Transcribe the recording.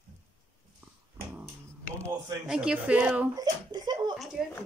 One more thing. Thank you, Phil. Look at what. How do you open?